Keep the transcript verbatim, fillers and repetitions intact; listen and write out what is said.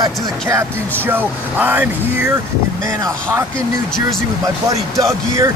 Back to the Captain Show. I'm here in Manahawkin, New Jersey with my buddy Doug here.